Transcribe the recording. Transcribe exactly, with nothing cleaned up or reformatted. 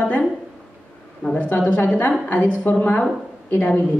Baten, ba, bertso bat osaketan, aditz forma hau erabili.